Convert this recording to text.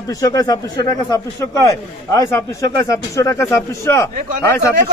2600 কয়, 2600 টাকা, 2600 কয়, আয় 2600 কয়, 2600 টাকা, 2600, আয় 2600।